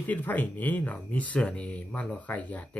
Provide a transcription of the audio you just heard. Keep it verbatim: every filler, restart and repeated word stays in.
တိဖိုင်နေနော်မီဆနေမလောခိုင်ရတဲ့။